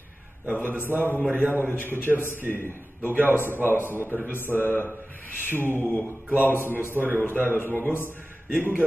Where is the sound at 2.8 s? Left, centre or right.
Right.